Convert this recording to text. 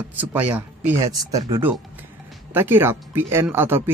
supaya PH terduduk. Tak kira PN atau PH.